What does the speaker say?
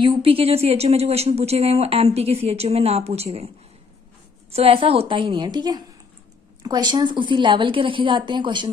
UP के जो CHO में जो क्वेश्चन पूछे गए हैं वो एमपी के CHO में ना पूछे गए। सो ऐसा होता ही नहीं है, ठीक है। क्वेश्चंस उसी लेवल के रखे जाते हैं, क्वेश्चन।